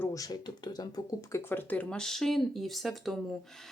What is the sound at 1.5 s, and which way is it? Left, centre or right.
Speech, left.